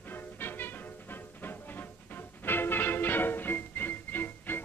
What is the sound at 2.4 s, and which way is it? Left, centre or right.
Music, left.